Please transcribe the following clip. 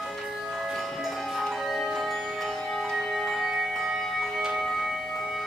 (no speech)